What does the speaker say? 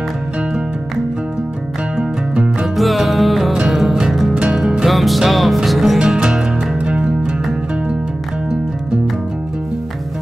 The blood comes soft as a leaf.